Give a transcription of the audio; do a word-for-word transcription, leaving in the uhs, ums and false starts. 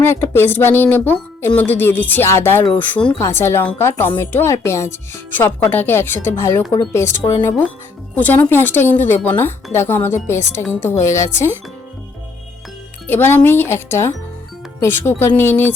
আমরা একটা পেস্ট বানিয়ে নেব। এর মধ্যে দিয়ে দিচ্ছি আদা, রসুন, কাঁচা লঙ্কা, টমেটো আর পেঁয়াজ। সব কটাকে একসাথে ভালো করে পেস্ট করে নেব। কুচানো পেঁয়াজটা কিন্তু দেবো না। দেখো, আমাদের পেস্টটা কিন্তু হয়ে গেছে। এবার আমি একটা প্রেশার কুকার নিয়ে নিয়েছি।